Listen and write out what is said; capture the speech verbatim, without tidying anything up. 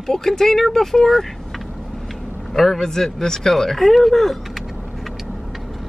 Container before? Or was it this color? I don't know.